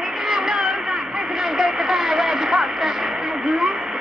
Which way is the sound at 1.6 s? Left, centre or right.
Centre.